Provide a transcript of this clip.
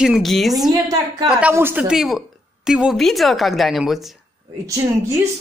Чингиз. Мне так кажется. Потому что ты его видела когда-нибудь? Чингиз?